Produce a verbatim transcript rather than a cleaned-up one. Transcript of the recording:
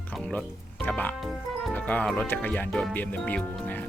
ของรถกระบะ แล้วก็รถจักรยานยนต์ บี เอ็ม ดับเบิลยู นะฮะ